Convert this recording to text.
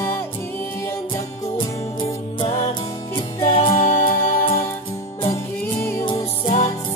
Iyang dakong gugma kita maghiusa.